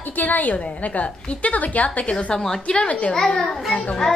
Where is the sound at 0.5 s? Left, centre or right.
Left.